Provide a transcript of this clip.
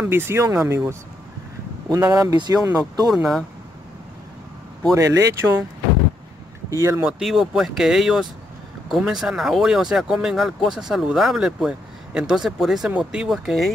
Visión, amigos, una gran visión nocturna, por el hecho y el motivo pues que ellos comen zanahoria, o sea, comen cosas saludables pues. Entonces por ese motivo es que